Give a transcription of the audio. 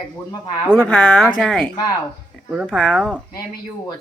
วุ้นมะพร้าว วุ้นมะพร้าวใช่ กินเปล่า วุ้นมะพร้าว แม่ไม่อยู่อะ